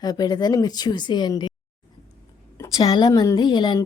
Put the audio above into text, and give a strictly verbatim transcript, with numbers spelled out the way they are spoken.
పెడతాను, మీరు చూసేయండి. చాలామంది ఇలాంటి.